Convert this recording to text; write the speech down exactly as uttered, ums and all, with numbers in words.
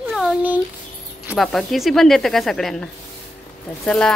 बापा, किसी पण देतं का सगळ्यांना? तर चला.